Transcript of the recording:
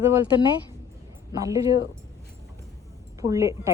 അതുപോലെ തന്നെ നല്ലൊരു പുള്ളി.